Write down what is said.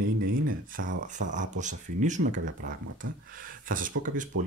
Θα αποσαφηνίσουμε κάποια πράγματα. Θα σας πω κάποιες πολύ